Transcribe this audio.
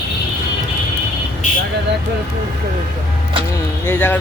জায়গাটা একবারে পরিষ্কার হয়েছে। এই জায়গাটা।